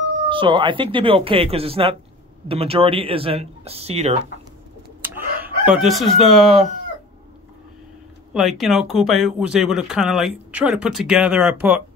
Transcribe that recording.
So I think they'll be okay because it's not, the majority isn't cedar. But this is the, like, you know, coop I was able to kind of like try to put together. I put